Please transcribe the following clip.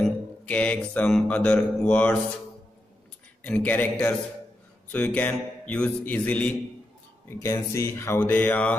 Cake, some other words and characters, so you can use easily. You can see how they are.